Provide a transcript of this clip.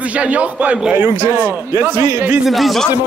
Sich ein Jochbeinbruch. Ey, Jungs, jetzt wie in den Videos immer.